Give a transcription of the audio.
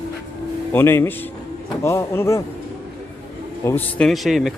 O neymiş? Aa, onu bırak. O bu sistemin şeyi.